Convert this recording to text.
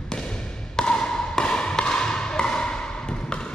(no speech)